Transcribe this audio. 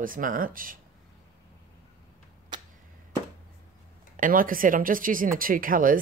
As much. And like I said, I'm just using the two colours.